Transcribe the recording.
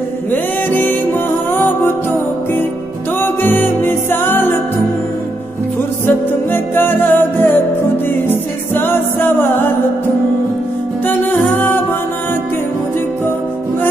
मेरी मोहब्बतों की तो मिसाल तुम, फुर्सत में करोगे खुद ही से सौ सवाल तुम, तन्हा बना के मुझको।